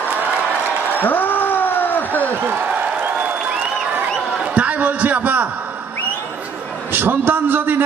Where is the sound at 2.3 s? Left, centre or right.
Right.